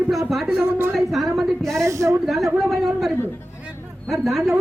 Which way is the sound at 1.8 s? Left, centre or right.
Right.